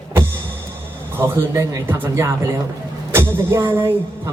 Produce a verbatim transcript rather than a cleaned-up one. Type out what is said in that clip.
ขอคืนได้ไงทำสัญญาไปแล้ว ทำสัญญาอะไร